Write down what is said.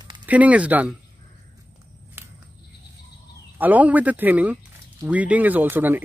Thinning is done. Along with the thinning, weeding is also done.